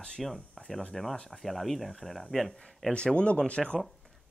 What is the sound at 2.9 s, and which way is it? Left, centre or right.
Speech, left.